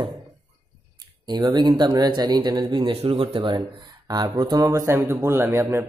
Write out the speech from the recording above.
এইভাবে কিন্তু আপনারা চাইলে ইন্টারনেট বিজনেস শুরু করতে পারেন। আর প্রথম অবস্থায় আমি তো বললামই আপনার